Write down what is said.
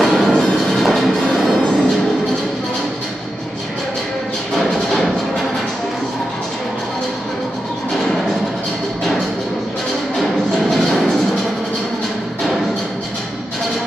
(no speech)